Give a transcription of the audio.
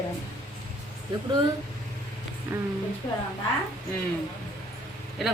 ఎప్పుడు? ఇలా.